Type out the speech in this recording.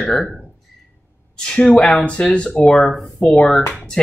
Sugar, 2 ounces or 4